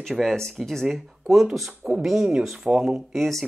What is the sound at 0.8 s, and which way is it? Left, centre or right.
Speech, centre.